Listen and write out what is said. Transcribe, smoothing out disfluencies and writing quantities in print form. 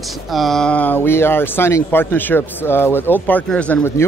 We are signing partnerships with old partners and with new